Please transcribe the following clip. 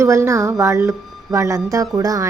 అందువలన వాళ్ళంతా కూడా.